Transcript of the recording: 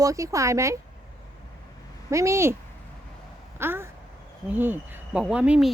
วัวขี้ควายไหม ไม่มี อ่ะ นี่บอกว่าไม่มี